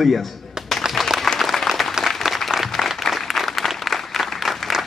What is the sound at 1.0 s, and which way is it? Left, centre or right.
Applause, centre.